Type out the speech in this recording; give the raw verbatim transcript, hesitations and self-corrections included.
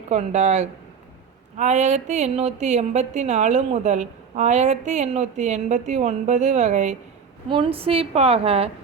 கொண்டார். ஆயிரத்தி எண்ணூற்றி எண்பத்தி நாலு முதல் ஆயிரத்தி எண்ணூற்றி எண்பத்தி ஒன்பது வரை முன்சீப்பாக.